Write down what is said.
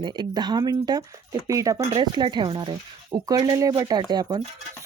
एक 10 मिनटं ते पीठ आपण रेस्टला ठेवणार आहे. उकडलेले बटाटे आपण.